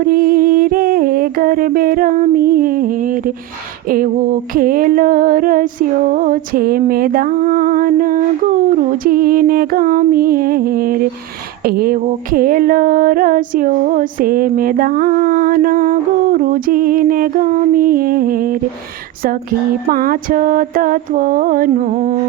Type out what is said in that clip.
રે ગરબે રમીએ રે. એવો ખેલ રસ્યો છે મેદાન, ગુરુજીને ગમીએ રે. એવો ખેલ રસ્યો છે મેદાન, ગુરુજીને ગમીએ રે. સખી પાંચ તત્વનો.